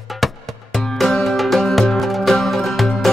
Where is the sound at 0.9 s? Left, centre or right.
Centre.